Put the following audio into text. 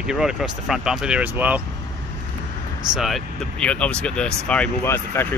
You're right across the front bumper there as well. So you obviously got the Safari Bullbars, the factory